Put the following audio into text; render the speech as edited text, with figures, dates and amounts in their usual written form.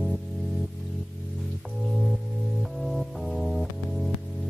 (no speech)